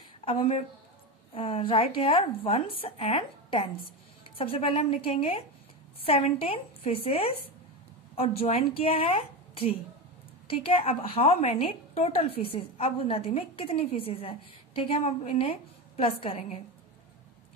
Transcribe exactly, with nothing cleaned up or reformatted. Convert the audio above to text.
अब हमें write here ones and tens. सबसे पहले हम लिखेंगे सेवनटीन फिशेस और ज्वाइन किया है थ्री। ठीक है, अब how many total fishes, अब नदी में कितनी फिशेस है। ठीक है, हम अब इन्हें प्लस करेंगे।